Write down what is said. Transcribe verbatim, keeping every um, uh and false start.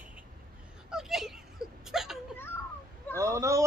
Okay. Oh no.